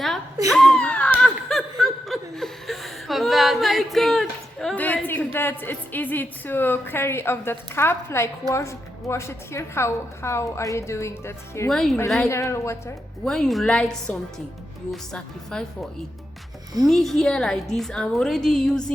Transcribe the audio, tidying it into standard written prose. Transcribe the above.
Oh my God. Oh my Do you think that it's easy to carry off that cup? Like wash it here? How are you doing that here? When you By mineral water? When you like something, you sacrifice for it. Me here like this, I'm already using.